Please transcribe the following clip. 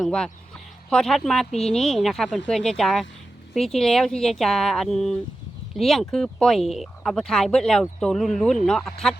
ว่า พอถัดมาปีนี้นะคะเพื่อนๆ ยายจ๋า ปีที่แล้วที่ยายจ๋าอันเลี้ยงคือปล่อยเอาไปขายเบิดแล้วตัวรุ่นๆ เนาะ คัด